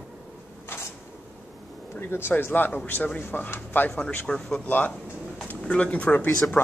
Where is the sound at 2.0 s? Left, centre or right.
Left.